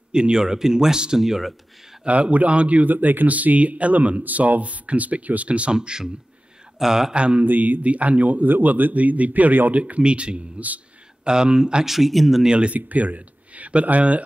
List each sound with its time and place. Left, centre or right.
0.1 s speech: centre
0.4 s speech: centre
2.0 s a man's voice: right
2.9 s a man's voice: right
5.8 s speech: centre
7.2 s mantra: right
7.4 s a man's voice: right; by 12.4 s centre
12.4 s mantra: right
12.7 s speech: right